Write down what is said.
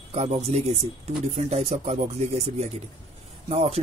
Carboxylic acid, two different types of carboxylic acid we are getting. Now oxidation.